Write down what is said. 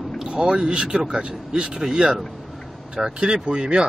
거의 20km까지, 20km 이하로. 자, 길이 보이면.